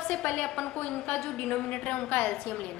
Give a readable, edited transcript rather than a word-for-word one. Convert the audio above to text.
सबसे पहले अपन को इनका जो डिनोमिनेटर है उनका एलसीएम लेना।